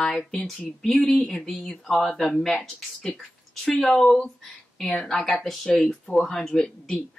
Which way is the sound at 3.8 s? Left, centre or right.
Centre.